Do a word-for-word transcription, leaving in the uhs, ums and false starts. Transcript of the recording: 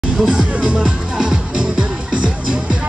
Você me mata.